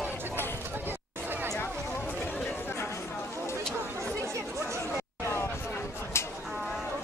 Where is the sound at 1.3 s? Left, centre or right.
Right.